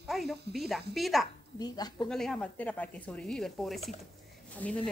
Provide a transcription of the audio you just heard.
Ay, no, vida, vida. Vida. Póngale esa maltera para que sobreviva el pobrecito. A mí no me